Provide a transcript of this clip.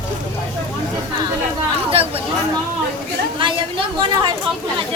মনে হয় সব।